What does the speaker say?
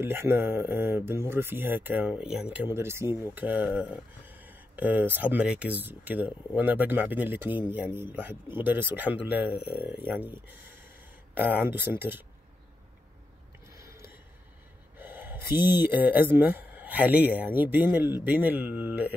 اللي إحنا بنمر فيها يعني كمدرسين وك أصحاب مراكز وكده، وأنا بجمع بين الاتنين، يعني الواحد مدرس والحمد لله يعني عنده سنتر. في أزمة حالية يعني بين.